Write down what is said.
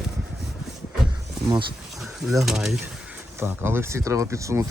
У нас лягають. Так, але всі треба підсунути.